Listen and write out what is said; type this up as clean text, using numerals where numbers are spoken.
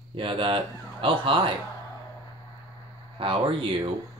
Yeah, that... Oh, hi! How are you?